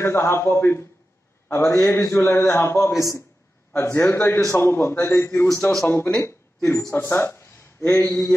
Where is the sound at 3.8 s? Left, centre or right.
Left.